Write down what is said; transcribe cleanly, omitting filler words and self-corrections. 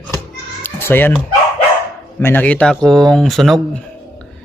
So yan, may nakita akong sunog.